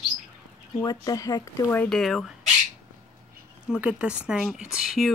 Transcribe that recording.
What the heck do I do? Look at this thing. It's huge.